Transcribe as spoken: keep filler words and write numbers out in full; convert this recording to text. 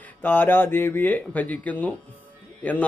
താരാദേവിയെ ഭജിക്കുന്നു. എന്ന.